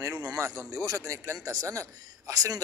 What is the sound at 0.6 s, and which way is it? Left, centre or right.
A man's voice, right.